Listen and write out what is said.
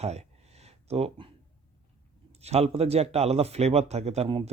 খায়। তো শালপাতার যে একটা আলাদা ফ্লেভার থাকে তার মধ্যে।